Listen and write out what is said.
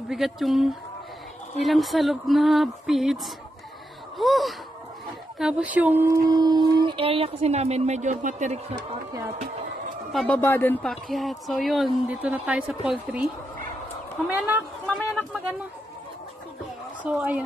Bigat yung ilang salop na feeds. Oh! Tapos yung area kasi namin medyo matirik na paakyat. Pababa din paakyat. So yun, dito na tayo sa poultry. Mamaya nak mag ano. So ayan.